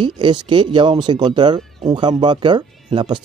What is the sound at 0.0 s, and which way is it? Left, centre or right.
Speech, centre.